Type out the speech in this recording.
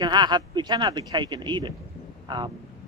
We can have the cake and eat it.